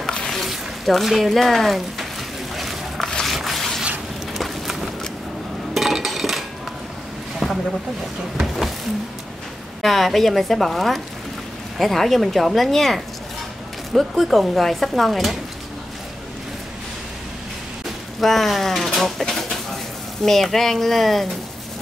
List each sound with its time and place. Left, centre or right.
0.1 s a sound: centre
0.4 s speech: centre
2.5 s a sound: centre
5.8 s clink: centre
8.4 s speech: centre
9.8 s speech: centre
18.2 s speech: centre